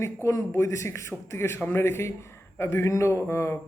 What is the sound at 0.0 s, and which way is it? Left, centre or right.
Speech, left.